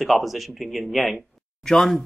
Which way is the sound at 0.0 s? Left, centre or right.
Centre.